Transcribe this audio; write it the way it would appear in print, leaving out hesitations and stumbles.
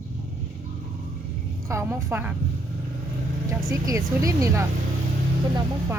เขาเอามาฝาก จากศรีเกษสุรินทร์นี่ล่ะ เพิ่นเอามาฝ